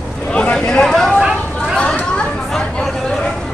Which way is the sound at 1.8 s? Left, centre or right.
Centre.